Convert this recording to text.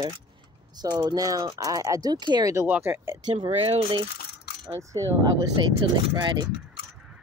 So now I do carry the walker temporarily until, I would say, till next Friday.